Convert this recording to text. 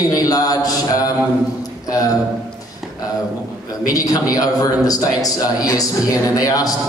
Large media company over in the States, ESPN, and they asked